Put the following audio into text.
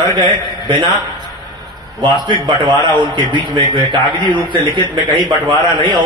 गए बिना वास्तविक बंटवारा उनके बीच में, कागजी रूप से लिखित में कहीं बंटवारा नहीं। और।